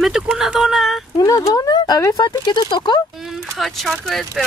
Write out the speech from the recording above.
Me tocó una dona. ¿Una dona? A ver, Fati, ¿qué te tocó? Un hot chocolate, pero